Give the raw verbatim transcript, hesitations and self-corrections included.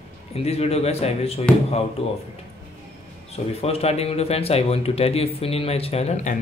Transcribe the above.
In this video guys, I will show you how to off it. So before starting video friends, I want to tell you, if you need my channel and